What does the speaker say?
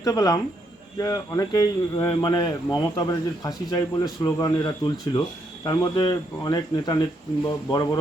দেখতে পেলাম যে অনেকেই মানে মমতা ব্যানার্জির ফাঁসি চাই বলে স্লোগান এরা তুলছিল। তার মধ্যে অনেক নেতা বড় বড়।